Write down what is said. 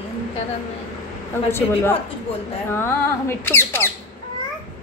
और कुछ बोलवा? बहुत कुछ बोलता है। हाँ, मिट्टू के पाप।